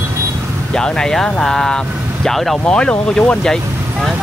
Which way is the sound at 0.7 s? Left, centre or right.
Centre.